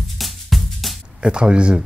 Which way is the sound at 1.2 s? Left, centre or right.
Right.